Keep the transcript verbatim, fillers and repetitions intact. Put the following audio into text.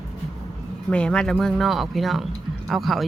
แม่มาจากเมืองนอกพี่น้อง เอาเขา